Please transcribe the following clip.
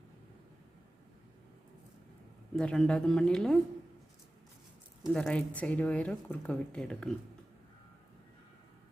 இந்த ரெண்டாவது மணியில் இந்த ரைட் சைடு ஒயரை குறுக்க விட்டு எடுக்கணும்.